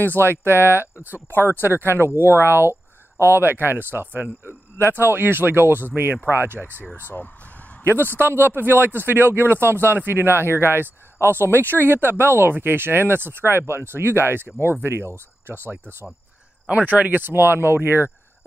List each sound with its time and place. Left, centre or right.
0.2 s speech: right
1.3 s speech: left
1.6 s speech: right
2.1 s speech: left
2.4 s speech: right
7.8 s a man's voice: right
16.7 s speech: right